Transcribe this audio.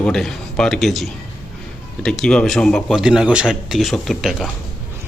করে পার কেজি। এটা কিভাবে সম্ভব? কদিন আগে 60 থেকে 70 টাকা।